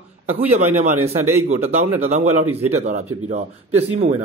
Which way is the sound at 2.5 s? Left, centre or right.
Right.